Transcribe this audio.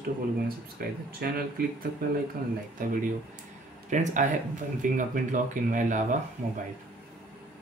First of all, go and subscribe the channel, click the bell icon, like the video. Friends, I have one fingerprint lock in my Lava mobile.